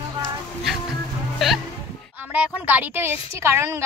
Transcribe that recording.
আমরা এখন গাড়িতে এসেছি, কারণ